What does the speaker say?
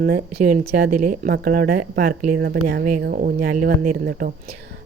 ക്ഷീണിച്ച അതിൽ മക്കളവിടെ പാർക്കിലിരുന്നപ്പോൾ ഞാൻ വേഗം ഊഞ്ഞാലിൽ വന്നിരുന്നു കേട്ടോ.